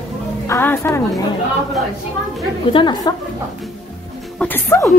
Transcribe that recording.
아, 사람이네. 고장났어? 어, 됐어!